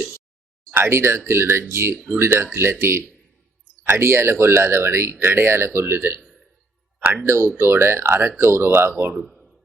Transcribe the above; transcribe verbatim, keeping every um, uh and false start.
அடிநாக்கில் நஞ்சு, நுனிநாக்கில் தேன். அடியால கொல்லாதவனை நடையால கொல்லுதல். அண்ட வீட்டோட அரக்க உறவாகணும்.